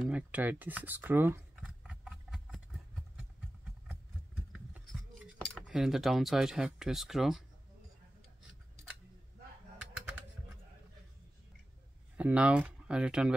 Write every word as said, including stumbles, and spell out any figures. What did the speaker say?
Make tight this screw. Here in the downside have to screw. And now I return back.